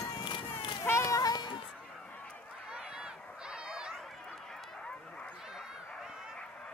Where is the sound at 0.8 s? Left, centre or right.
Left.